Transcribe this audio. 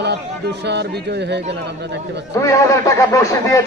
তুষার বিজয়ী হয়ে গেলেন, আমরা দেখতে পাচ্ছি। 2000 টাকা বকশিস দিয়ে।